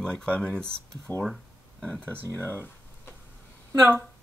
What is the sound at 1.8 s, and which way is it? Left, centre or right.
Speech, centre.